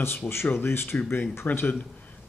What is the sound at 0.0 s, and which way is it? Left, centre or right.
Speech, left.